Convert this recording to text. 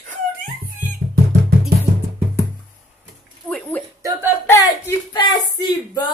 Ue, ue. Το παπάκι Спасибо.